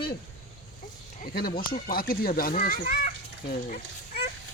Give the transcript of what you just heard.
এখানে বসো, পা কেটে যাবে আনারসে। হ্যাঁ হ্যাঁ।